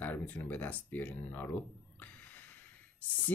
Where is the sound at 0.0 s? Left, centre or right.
Left.